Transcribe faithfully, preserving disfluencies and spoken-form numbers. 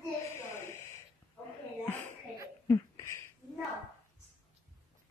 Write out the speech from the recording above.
This one. Okay, that's okay. No.